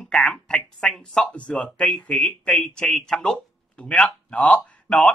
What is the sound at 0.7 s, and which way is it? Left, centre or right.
Speech, centre.